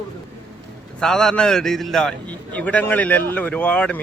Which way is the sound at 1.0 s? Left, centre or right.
Centre.